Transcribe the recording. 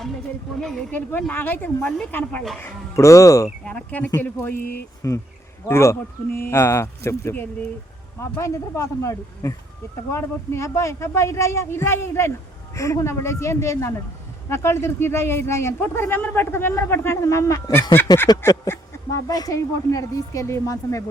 వెళ్ళిపోయి ఎటు వెళ్ళిపోయి నాకైతే మళ్ళీ కనపడలే. ఇప్పుడు వెనక్కి వెనక్కి వెళ్ళిపోయి ఇదిగో. గోడ పట్టుకుని చెప్పు చెప్పు. ఇంటికి వెళ్ళి మా అబ్బాయి నిద్రపోతున్నాడు. ఇట్ట గోడ పట్టుకుని, అబ్బాయి అబ్బాయి ఇట్రయ్యా ఇట్రయ్యా ఇట్రయ్యా కొనుక్కున్నప్పుడు లేచి ఏంది ఏంది అన్నాడు. నా కళ్ళు తిరుగుతుంది, ఇట్రయ్యా ఇట్రయ్యా అని పట్టుకొని మిమ్మల్ని పట్టుకో మిమ్మల్ని పట్టుకోండి మా అమ్మ. మా అబ్బాయి చెయ్యి పట్టుకున్నాడు, తీసుకెళ్ళి మంచం మీద.